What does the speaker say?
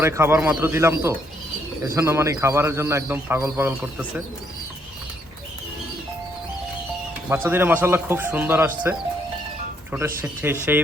খাবার মাত্র দিলাম তো, এজন্য মানে খাবারের জন্য একদম পাগল পাগল করতেছে। বাচ্চাদের মাশাআল্লাহ খুব সুন্দর আসছে, ঠোঁটের সেই।